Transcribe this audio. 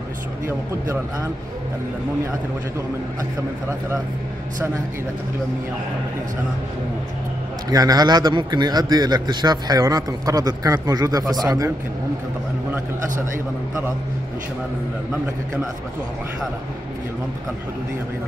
السعودية، وقدر الآن المومياءات اللي وجدوها من أكثر من 3000 سنة إلى تقريبا 140 سنة موجود. يعني هل هذا ممكن يؤدي إلى اكتشاف حيوانات انقرضت كانت موجودة في السعودية؟ ممكن طبعا. هناك الأسد أيضا انقرض من شمال المملكة كما أثبتوها الرحالة في المنطقة الحدودية بين.